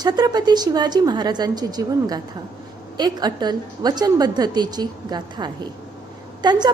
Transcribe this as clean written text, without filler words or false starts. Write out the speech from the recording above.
छत्रपती शिवाजी महाराजांची जीवनगाथा एक अटल वचनबद्धतेची गाथा आहे. त्यांचा.